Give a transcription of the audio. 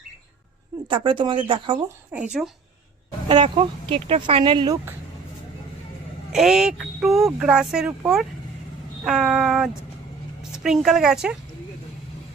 তারপরে তোমাদের দেখাবো। এই যে দেখো কেকটা ফাইনাল লুক, একটু গ্রাসের উপর স্প্রিঙ্কল গেছে।